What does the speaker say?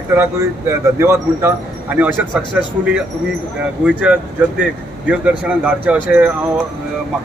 डायरेक्टराकूय धन्यवाद म्हणटा आनी अशेंच सक्सेसफुली तुमी गोंयच्या जनतेक देवदर्शनाक धाडचें अशें हांव मागता.